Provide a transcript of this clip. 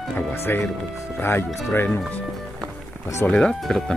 Aguaceros, rayos, truenos, la soledad, pero también.